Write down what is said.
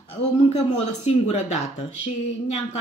O mâncăm o singură dată și ne-am